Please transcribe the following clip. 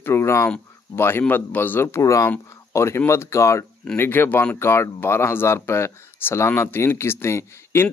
Programme, बाहिम्मत बुज़ुर्ग programme और हिम्मत कार्ड, निगहबान कार्ड 12,000 रुपये सालाना 3 किस्तें। इन।